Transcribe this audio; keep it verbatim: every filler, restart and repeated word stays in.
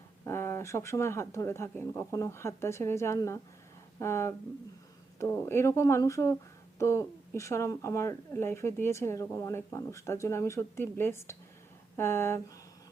সবসময় হাত ধরে থাকেন, কখনো হাতটা ছেড়ে যান না। তো এরকম মানুষও তো ঈশ্বর আমার লাইফে দিয়েছেন, এরকম অনেক মানুষ, তার জন্য আমি সত্যি ব্লেসড।